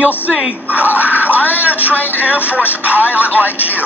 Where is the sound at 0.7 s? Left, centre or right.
Right.